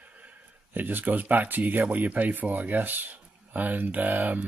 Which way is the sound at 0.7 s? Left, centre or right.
Right.